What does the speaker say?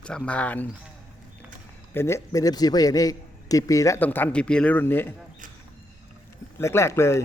สามพาน เป็น FC พระเอกนี่กี่ปีแล้วต้องทำกี่ปีแล้วรุ่นนี้ แรก ๆ เลย